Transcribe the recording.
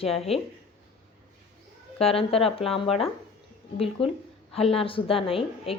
आहे, कारण तर आपला आंबाडा बिलकुल हलणारसुद्धा नाही.